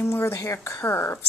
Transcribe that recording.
Where the hair curves.